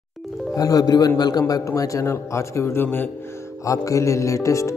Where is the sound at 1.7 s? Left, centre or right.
Left.